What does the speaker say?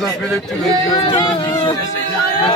Appelez tous les jours.